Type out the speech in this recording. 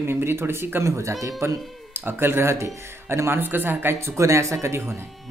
Memory थोडीशी कमी होत जाते, पण अक्कल राहते. आणि माणूस कसा काही चुकं नाही असा कधी होणार.